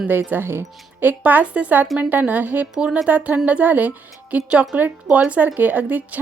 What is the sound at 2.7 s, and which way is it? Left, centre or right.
A woman's voice, centre.